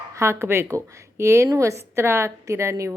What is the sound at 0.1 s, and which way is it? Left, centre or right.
A woman's voice, right.